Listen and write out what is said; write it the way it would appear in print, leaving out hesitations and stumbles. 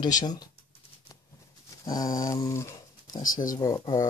Condition. This is what